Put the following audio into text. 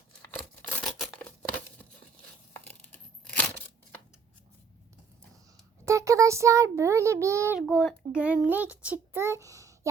Arkadaşlar, böyle bir gömlek çıktı.